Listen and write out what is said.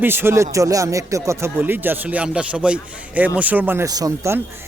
হলে চলে। আমি একটা কথা বলি যে আসলে আমরা সবাই মুসলমানের সন্তান।